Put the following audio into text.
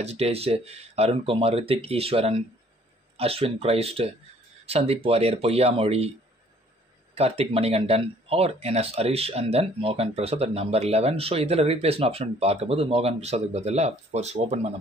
Ajitesh, Arunkumar, Hrithik Eswaran, Ashwin Christ, Sandeep Warrier, Poyyamozhi, Karthik Manikandan or NS Harish and then மோகன் Prasad at number 11. So இதில் replacement option பார்க்கும்போது மோகன் பிரசாத்துக்கு பதிலாக of course open பண்ண.